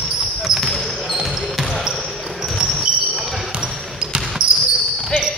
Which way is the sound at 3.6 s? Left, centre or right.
Centre.